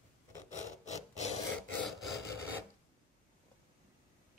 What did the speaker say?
(no speech)